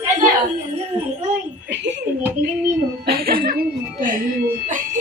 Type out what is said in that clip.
อย่างเรื่องไหนเอ้ย จั่งใดก็ยังมีน้องสาวคนนี้ยังฮักเอื้อยอยู่